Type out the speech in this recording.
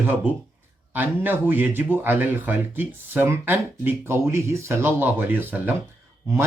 അന്നഹു യജിബു അലൽ ഖൽഖി സംഅൻ ലിഖൗലിഹി സല്ലല്ലാഹു അലൈഹി വസല്ലം.